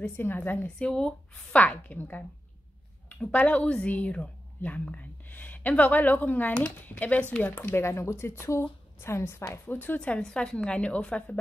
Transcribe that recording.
Besingazange siwufake, mngani. Ubhala u-0 la, mngani. Emva kwalokho, mngani, ebese uyaqhubeka nokuthi 2 times 5. U-2 times 5, mngani, o-5.